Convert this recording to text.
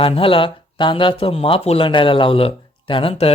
कान्हाला तांदळाचं माप ओलांडायला लावलं. त्यानंतर.